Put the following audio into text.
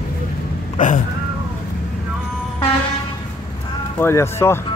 Olha só.